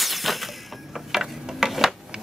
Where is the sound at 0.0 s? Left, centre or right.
Centre.